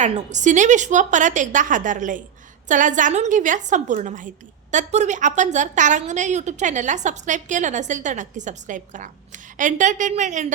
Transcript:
मित्रांनो, सिनेविश्व परत एकदा हादरलंय. चला जाणून घेऊया संपूर्ण माहिती. तत्पूर्वी आपण जर तारांगण यूट्यूब चॅनलला सबस्क्राईब केलं नसेल तर नक्की सबस्क्राईब करा. एंटरटेनमेंट.